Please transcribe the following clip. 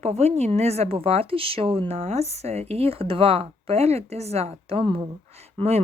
Повинні не забувати, що у нас їх два перед і за, тому ми